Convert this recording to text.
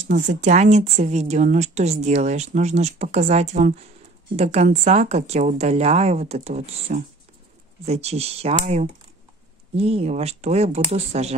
Затянется видео, но что сделаешь? Нужно же показать вам до конца, как я удаляю вот это вот все, зачищаю и во что я буду сажать.